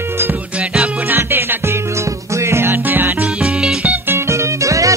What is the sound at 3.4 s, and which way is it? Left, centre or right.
Music, centre.